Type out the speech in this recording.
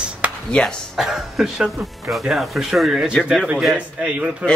Yes. Shut the f up. Yeah, for sure. Your answer is definitely yes. You're beautiful, dude. Hey, you want to put it